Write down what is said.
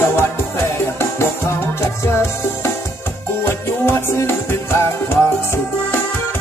สวรรค์แฝงพวกเขาจัดสรร บวชอยู่วัดซึ่งเป็นทางความสุข